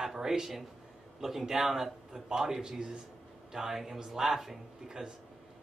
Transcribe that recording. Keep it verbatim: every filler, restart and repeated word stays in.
Apparition, looking down at the body of Jesus dying, and was laughing because.